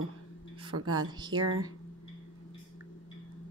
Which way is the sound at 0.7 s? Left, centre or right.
Right.